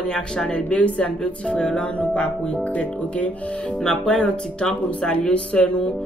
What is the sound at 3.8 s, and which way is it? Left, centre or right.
Music, centre.